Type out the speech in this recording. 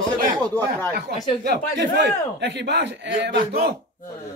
Você concordou atrás. Quem foi? É aqui embaixo? É Bartô?